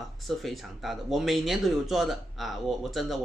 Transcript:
是非常大的。我每年都有做的啊，我真的。